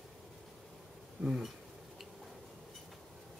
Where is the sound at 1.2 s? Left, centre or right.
Centre.